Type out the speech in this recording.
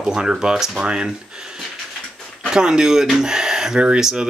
Couple $100 buying conduit and various other